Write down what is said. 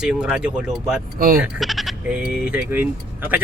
Yung radyo ko lobat. Oh. Eh, sabi ko, ang